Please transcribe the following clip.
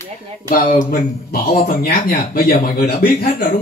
Và mình bỏ qua phần nháp nha. Bây giờ mọi người đã biết hết rồi đúng.